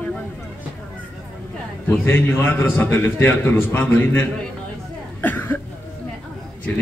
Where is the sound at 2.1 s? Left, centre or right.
Left.